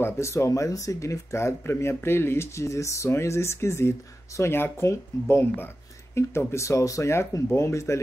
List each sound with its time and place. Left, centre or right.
0.0 s speech: left